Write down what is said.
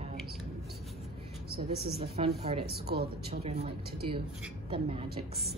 So this is the fun part at school that children like to do, the magics.